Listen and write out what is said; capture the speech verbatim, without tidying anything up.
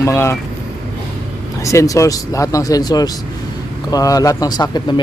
Mga sensors, lahat ng sensors, uh, lahat ng socket na.